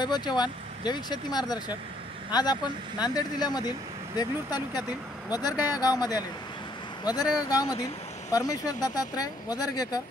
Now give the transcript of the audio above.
वैभव चव्हाण, जैविक शेती मार्गदर्शक. आज आपण नांदेड जिल्ह्यामधील देगलूर तालुक्यातील वजरगा या गावामध्ये आलेलो. वजरगा गावामधील परमेश्वर दत्तात्रय वजरगेकर.